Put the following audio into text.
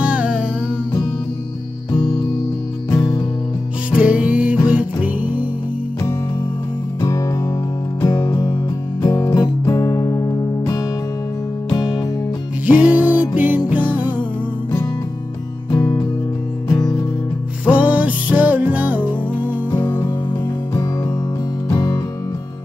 Stay with me. You've been gone for so long.